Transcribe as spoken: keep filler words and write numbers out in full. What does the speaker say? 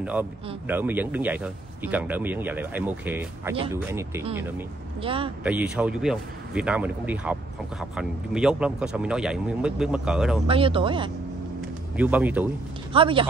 Đó, Ừ. đỡ mi vẫn đứng dậy thôi, chỉ cần đỡ mi đứng dậy là I'm okay, I can Yeah. do anything, Ừ. you know what I mean? Dạ. Tại vì sao chú biết không, Việt Nam mình cũng đi học, không có học hành mới dốt lắm, có sao mới nói vậy mới biết biết mắc cỡ đâu. Bao nhiêu tuổi rồi? You bao nhiêu tuổi? Thôi bây giờ.